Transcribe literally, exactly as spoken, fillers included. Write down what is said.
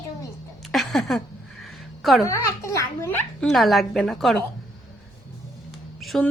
করো। আমার হাতে লাগবে না? না, লাগবে না, করো। সুন্দর।